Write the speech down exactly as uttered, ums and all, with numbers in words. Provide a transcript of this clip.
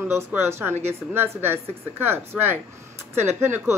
Those squirrels trying to get some nuts with that Six of Cups, right? Ten of Pentacles.